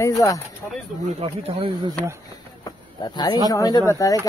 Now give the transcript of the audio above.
ཐག་རིང་ཟ། ཀ་ཕི་ཐག་རིང་ཟ། ད་ཐག་རིང་ཤོང་ཡིན་ད་ད་རེ།